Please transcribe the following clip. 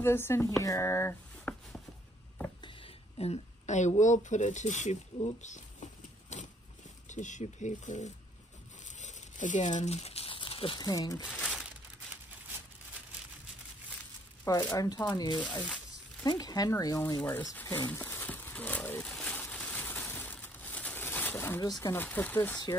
This in here, and I will put a tissue, oops, tissue paper. Again, the pink. But I'm telling you, I think Henry only wears pink. Like, so I'm just gonna put this here.